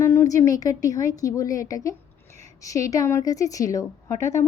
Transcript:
বানানোর যে মেকারটি হয়, কী বলে এটাকে, সেইটা আমার কাছে ছিল। হঠাৎ আমার।